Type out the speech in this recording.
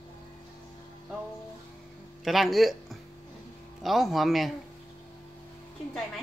โอ้ ไปล้างอึ เอาหอมแม่ ชื่นใจไหม